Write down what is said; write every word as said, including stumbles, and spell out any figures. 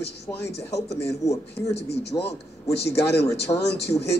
Was trying to help the man who appeared to be drunk, which he got in return to hit.